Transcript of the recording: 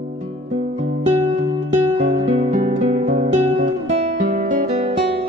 (no speech)